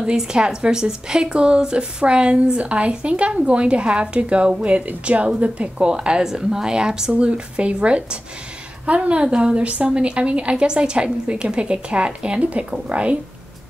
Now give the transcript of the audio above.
These cats versus pickles friends, I think I'm going to have to go with Joe the Pickle as my absolute favorite. I don't know though, there's so many. I mean, I guess I technically can pick a cat and a pickle, right?